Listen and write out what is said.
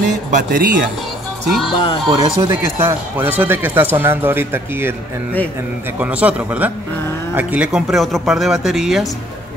Batería, ¿sí? Va. Por eso es de que está sonando ahorita aquí con nosotros, ¿verdad? Ah. Aquí le compré otro par de baterías.